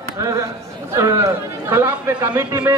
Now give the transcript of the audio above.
Club में committee में।